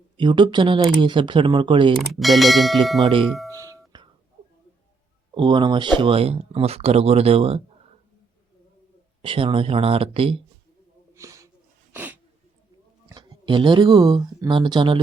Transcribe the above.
YouTube channel ಆಗಿ subscribe ಮಾಡ್ಕೊಳ್ಳಿ, bell icon click ಮಾಡಿ. ಓ ನಮಃ ಶಿವಾಯ. ನಮಸ್ಕಾರ ಗುರುದೇವ, ಶರಣು ಶರಣಾರ್ಥಿ. ಎಲ್ಲರಿಗೂ ನನ್ನ ಚಾನಲ್.